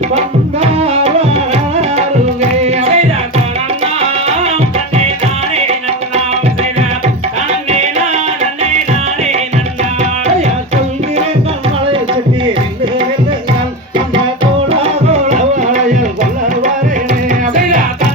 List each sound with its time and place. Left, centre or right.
0.2 s tabla: right
7.7 s music: right
14.7 s tabla: right